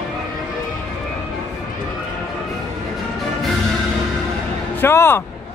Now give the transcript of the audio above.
Tja!